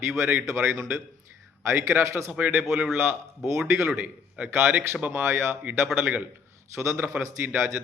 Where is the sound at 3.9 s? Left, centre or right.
Right.